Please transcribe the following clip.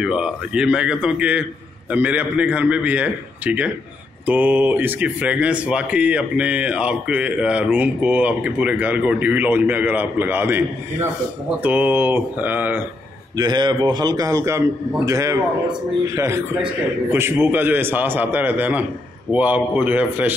वाह, ये मैं कहता हूँ कि मेरे अपने घर में भी है, ठीक है। तो इसकी फ्रेगनेंस वाकई अपने आपके रूम को, आपके पूरे घर को टीवी लाउंज में अगर आप लगा दें तो जो है वो हल्का हल्का जो है खुशबू का जो एहसास आता रहता है ना, वो आपको जो है फ्रेश।